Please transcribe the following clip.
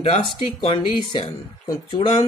Drastic condition, চূড়ান্ত।